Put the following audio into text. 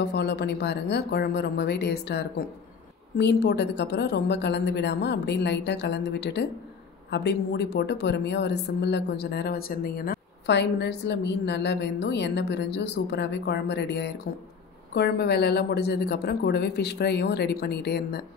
Follow பண்ணி பாருங்கள், குழம்பு ரொம்பவே டேஸ்ட்டாக இருக்கும். மீன் போட்டதுக்கப்புறம் ரொம்ப கலந்து விடாமல் அப்படியே லைட்டாக கலந்து விட்டுட்டு அப்படியே மூடி போட்டு பொறுமையாக ஒரு சிம்மில் கொஞ்சம் நேரம் வச்சுருந்தீங்கன்னா 5 மினிட்ஸில் மீன் நல்லா வெந்தும், எண்ணெய் பிரிஞ்சும் சூப்பராகவே குழம்பு ரெடியாக இருக்கும். குழம்பு வேலையெல்லாம் முடிஞ்சதுக்கப்புறம் கூடவே ஃபிஷ் ஃப்ரையும் ரெடி பண்ணிகிட்டே இருந்தேன்.